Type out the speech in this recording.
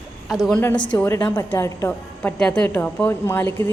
അതുകൊണ്ടാണ് സ്റ്റോറി ഇടാൻ പറ്റാത്തത് കേട്ടോ. അപ്പോൾ മാലിക്.